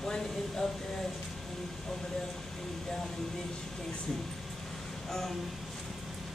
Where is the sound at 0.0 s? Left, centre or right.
Centre.